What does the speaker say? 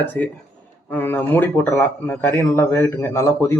நான் மூடி போட்டுடலாம். இந்த கறி நல்லா வேகட்டுங்க, நல்லா கொதி.